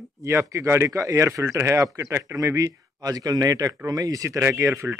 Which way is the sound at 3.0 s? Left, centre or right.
Right.